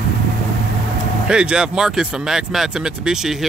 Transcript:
Hey Jeff, Marcus from Max Matson Mitsubishi here.